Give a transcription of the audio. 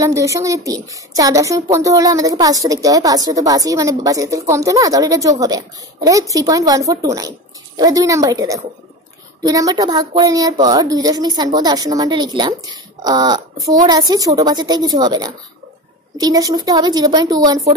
দুইয়ের সঙ্গে 3, 4 দশমিক পর্যন্ত হলে আমাদেরকে 5টা দেখতে হবে, 5টা তো 5ই মানে 5-এর থেকে কম তো না, তাহলে এটা যোগ হবে 1, তাহলে 3.1429। এবার 2 নাম্বারটা দেখো, 2 নাম্বারটা ভাগ করে নেওয়ার পর 2 দশমিক স্থান পর্যন্ত আসন্ন মানটা লিখলাম, 4 আছে, ছোট পাঁচেরটাই কিছু হবে না, 3 দশমিকটা হবে 0.214।